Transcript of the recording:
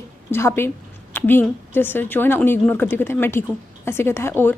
जहाँ पे विंग जैसे जो है ना उन्हें इग्नोर करते हुए कहते हैं मैं ठीक हूँ ऐसे कहता है। और।